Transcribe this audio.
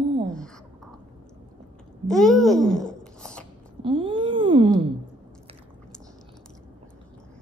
음.